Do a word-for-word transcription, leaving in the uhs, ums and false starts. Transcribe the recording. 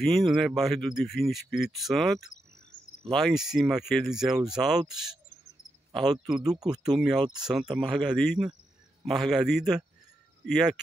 Divino, né? Bairro do Divino Espírito Santo. Lá em cima aqueles é os altos, Alto do Curtume, Alto Santa Margarida, Margarida. E aqui